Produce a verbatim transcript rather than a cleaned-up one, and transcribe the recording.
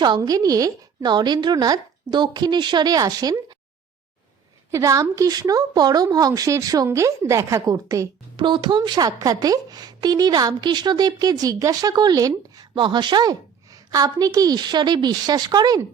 সঙ্গে নিয়ে নরেন্দ্রনাথ দক্ষিণেশ্বরে আসেন রামকৃষ্ণ পরমহংসের সঙ্গে দেখা করতে। প্রথম সাক্ষাতে তিনি রামকৃষ্ণদেবকে জিজ্ঞাসা করলেন, মহাশয়, আপনি কি ঈশ্বরে বিশ্বাস করেন?